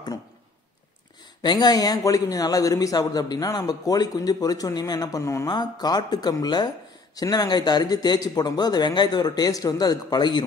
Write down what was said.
வெங்காயம் ஏன் கோழி குஞ்சு நல்லா விரும்பி சாப்பிடுது அப்படின்னா, நம்ம கோழி குஞ்சு பொரிச்சோன்னையுமே என்ன பண்ணுவோம்னா, காட்டு கம்பில் சின்ன வெங்காயத்தை அரிஞ்சு தேய்ச்சி போடும்போது அந்த வெங்காயத்தோட டேஸ்ட் வந்து அதுக்கு பழகிரும்.